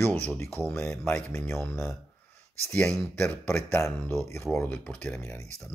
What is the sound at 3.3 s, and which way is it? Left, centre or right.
Speech, centre.